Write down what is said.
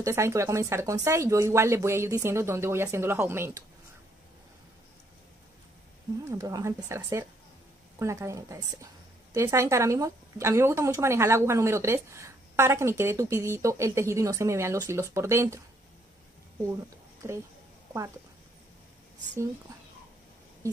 Ustedes saben que voy a comenzar con 6. Yo igual les voy a ir diciendo dónde voy haciendo los aumentos. Entonces vamos a empezar a hacer con la cadeneta de 6. Ustedes saben que ahora mismo a mí me gusta mucho manejar la aguja número 3 para que me quede tupidito el tejido y no se me vean los hilos por dentro. 1, 2, 3, 4, 5 y